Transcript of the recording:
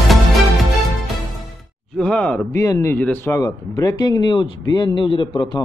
ଜୁହାର, ବିଏନ୍ ନ୍ୟୁଜ୍ରେ ସ୍ୱାଗତ। Breaking news BN ନ୍ୟୁଜ୍ରେ ପ୍ରଥମ।